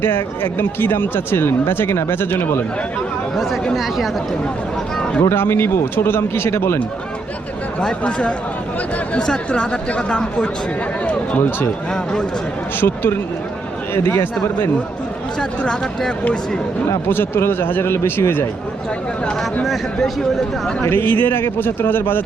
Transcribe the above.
এটা একদম কি দাম চাচ্ছিলেন? বেচা কিনা, বেচার জন্য বলেন। বেচা কিনে 80,000 টাকা। গোটা আমি নিব, ছোট দাম কি সেটা বলেন। ভাই 75,000 টাকা দাম করছে। বলছে? হ্যাঁ বলছে। 70 এদিকে আসতে পারবেন? 75,000 টাকা করছি। না, 75,000 হলে বেশি হয়ে যায়। আপনার বেশি হলে তো এটা ঈদের আগে 75,000 বাজার।